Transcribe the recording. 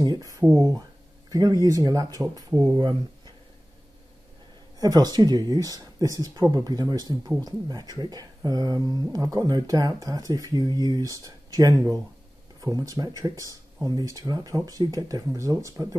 It for if you're going to be using a laptop for FL Studio use, this is probably the most important metric. I've got no doubt that if you used general performance metrics on these two laptops, you'd get different results, but